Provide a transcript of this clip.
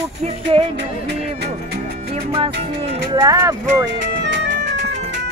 O que tenho vivo, de mansinho lá vou eu.